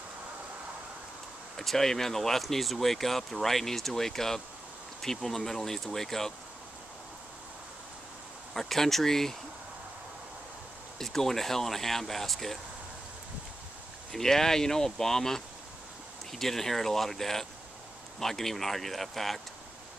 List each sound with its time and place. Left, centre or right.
1.6 s speech: centre
8.5 s speech: centre
11.0 s speech: centre
14.1 s speech: centre